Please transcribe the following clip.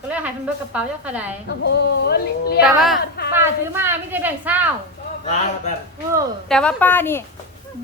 ก็เลยใหายเป็นเบิกกระเป๋าเจ้าขนาด โอ้โหเรีย แต่ว่า ป้าถือมาไม่ได้แบ่งเศร้า ว้าแบบ เออ แต่ว่าป้านี่